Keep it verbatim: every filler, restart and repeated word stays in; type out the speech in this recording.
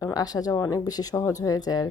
আসা যাওয়া অনেক বেশি সহজ হয়ে যায়।